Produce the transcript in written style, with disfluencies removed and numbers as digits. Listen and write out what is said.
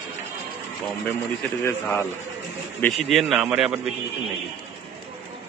বম্বে মরিচের যে ঝাল, বেশি দিয়েন না, আমারে আবার বেশি দিচ্ছেন নাকি?